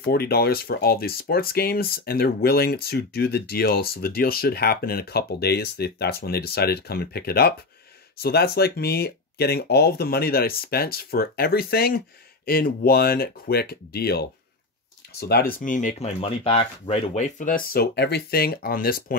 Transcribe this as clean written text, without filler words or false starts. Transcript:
$40 for all these sports games, and they're willing to do the deal. So the deal should happen in a couple days. That's when they decided to come and pick it up. So that's like me getting all of the money that I spent for everything in one quick deal. So that is me making my money back right away for this. So everything on this point